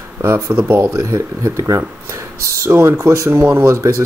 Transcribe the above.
for the ball to hit the ground. So in question one was basically